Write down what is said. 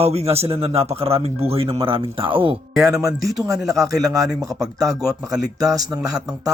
Nga sila ng napakaraming buhay ng maraming tao. Kaya naman dito nga nila kakailanganin makapagtago at makaligtas ng lahat ng tao.